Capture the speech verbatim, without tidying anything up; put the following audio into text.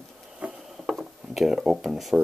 Get it open first.